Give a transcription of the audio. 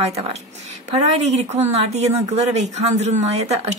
Fayda var. Parayla ilgili konularda yanılgılara ve kandırılmaya da